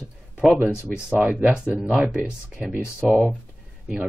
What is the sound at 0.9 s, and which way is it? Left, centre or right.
Speech, centre.